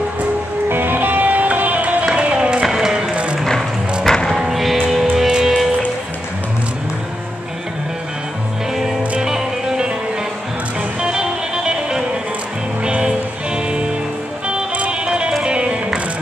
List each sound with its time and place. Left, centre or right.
0.7 s music: right; by 2.6 s centre
2.6 s music: centre
4.0 s music: centre
4.4 s music: centre
9.2 s music: centre
11.0 s music: centre
14.5 s music: right